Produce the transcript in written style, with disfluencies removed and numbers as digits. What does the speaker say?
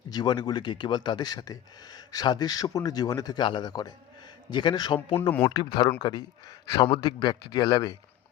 জীবাণুগুলিকে কেবল তাদের সাথে সাদৃশ্যপূর্ণ জীবাণু থেকে আলাদা করে, যেখানে সম্পূর্ণ মোটিভ ধারণকারী সামুদ্রিক ব্যাকটেরিয়া ল্যাবে।